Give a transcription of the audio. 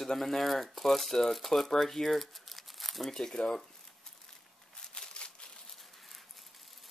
Of them in there, plus the clip right here. Let me take it out.